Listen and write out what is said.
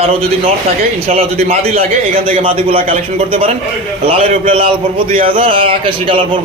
আরো যদি নর থাকে ইনশাল্লাহ, যদি মাদি লাগে এখান থেকে মাদিগুলা কালেকশন করতে পারেন। লালের উপরে লাল পড়বো 2000, আর আকাশি কালার পড়বো।